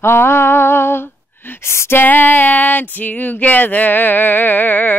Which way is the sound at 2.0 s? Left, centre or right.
Left.